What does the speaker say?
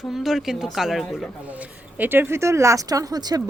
সুন্দর কিন্তু কালারগুলো। এটার ভিতর লাস্ট অন হচ্ছে।